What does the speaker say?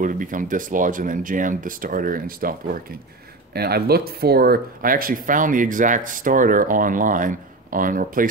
Would have become dislodged and then jammed the starter and stopped working. And I actually found the exact starter online on